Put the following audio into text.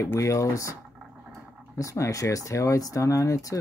Wheels. This one actually has taillights done on it too.